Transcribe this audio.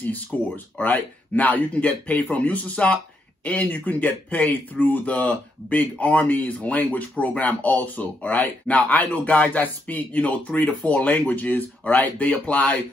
Scores, all right? Now, you can get paid from USASOC, and you can get paid through the Big Army's language program also, all right? Now, I know guys that speak, you know, 3 to 4 languages, all right? They apply